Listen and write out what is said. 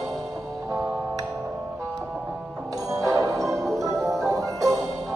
(no speech)